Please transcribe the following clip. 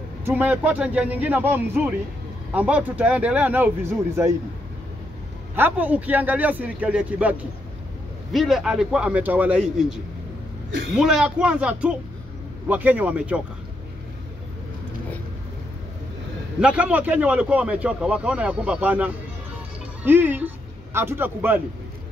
Tumepata njia nyingine ambayo mzuri, ambayo tutaendelea nayo vizuri zaidi. Hapo ukiangalia serikali ya Kibaki vile alikuwa ametawala hii nchi, mula ya kwanza tu Wakenya wamechoka, na kama Wakenya walikuwa wamechoka, wakaona ya kwamba pana, hii hatutakubali.